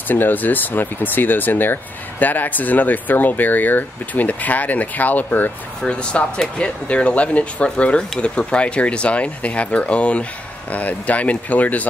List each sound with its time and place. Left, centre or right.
0.1 s speech: left
5.8 s speech: left